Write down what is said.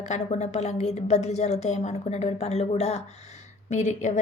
అనుకున్న పరంగా ఇబ్బందులు జరుగుతాయేమో అనుకున్నటువంటి పనులు కూడా మీరు.